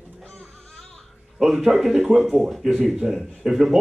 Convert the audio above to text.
So the church is equipped for it, you see what I'm saying? If the